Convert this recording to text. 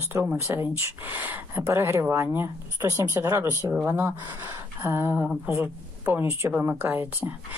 Струм і все інше. Перегрівання 170 градусів, і воно повністю вимикається.